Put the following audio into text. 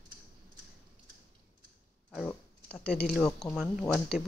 আৰু তাতে দিলোঁ অকণমান 1 টেবুল।